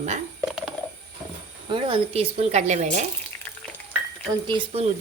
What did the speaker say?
ನೋಡಿ, 1 tea spoon ಕಡಲೆಬೇಳೆ, 1 tea spoon.